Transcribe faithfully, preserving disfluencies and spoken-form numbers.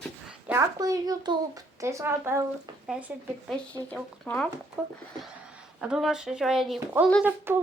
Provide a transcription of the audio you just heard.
Дякую, Ютуб. Ти зробив десять підписчиків кнопку. Я думала, що я ніколи не.